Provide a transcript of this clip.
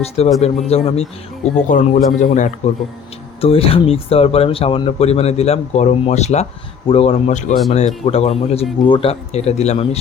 বুঝতে পারবে এর মধ্যে যখন আমি উপকরণগুলো আমি যখন অ্যাড করব। তো এটা মিক্স দেওয়ার পরে আমি সামান্য পরিমাণে দিলাম গরম মশলা, গুঁড়ো গরম মশলা, মানে গোটা গরম মশলা যে গুঁড়োটা, এটা দিলাম আমি।